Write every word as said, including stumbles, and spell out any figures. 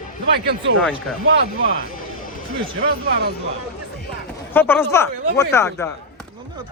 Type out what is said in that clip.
Давай концовочку. Данька. Два, два. Швидше. Раз, два, раз, два. Хопа, раз, два. Лови, лови тут. Вот так, да.